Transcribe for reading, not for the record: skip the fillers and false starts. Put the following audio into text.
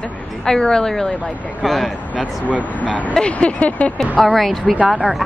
I really, really like it. Good. That's what matters. All right, we got our